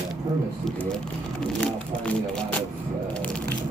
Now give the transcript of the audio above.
Permits to do it. And now finally a lot of